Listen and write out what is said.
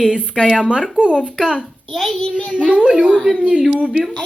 Корейская морковка. Я именно. Ну, любим, не любим.